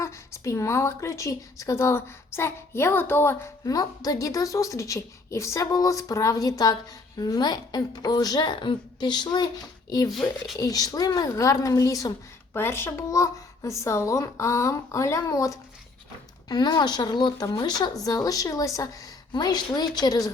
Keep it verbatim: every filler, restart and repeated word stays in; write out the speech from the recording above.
Спіймала ключі, сказала: "Все, я готова, ну тоді до зустрічі". І все було справді так. Ми вже пішли і, в... і йшли ми гарним лісом. Перше було салон Ам Алямот. Ну а Шарлотта Миша залишилася. Ми йшли через.